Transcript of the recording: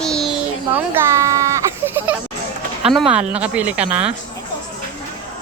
Mongga. Ano, mahal? Nakapili ka na?